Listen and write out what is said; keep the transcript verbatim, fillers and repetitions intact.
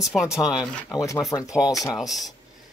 Once upon a time, I went to my friend Paul's house.